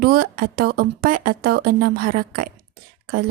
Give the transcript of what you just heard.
2 atau 4 atau 6 harakat. Kalau